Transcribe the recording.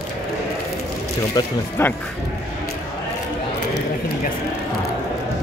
Te compraste un snack. Me traje mi casa.